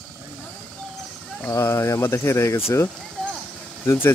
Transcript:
यहाँ म देखाइरहेको छु जुन चाहिँ।